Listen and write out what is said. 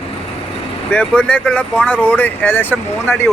ബേപ്പൂരിലേക്കുള്ള പോണ റോഡ് ഏകദേശം 3 അടി.